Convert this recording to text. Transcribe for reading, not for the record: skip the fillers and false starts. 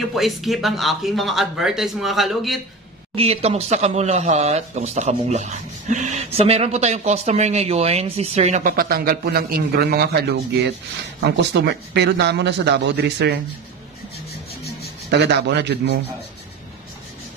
Po skip ang aking mga advertise, mga kalugit. Git, kamusta kamo lahat? Kamusta kamong lahat? So meron po tayong customer ngayon, si sir nagpapatanggal po ng ingrown, mga kalugit. Ang customer, pero namo na sa Davao, diri sir. Taga Davao na jud mo.